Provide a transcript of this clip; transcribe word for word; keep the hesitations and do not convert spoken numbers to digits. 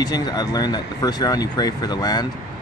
Teachings, I've learned that the first round you pray for the land.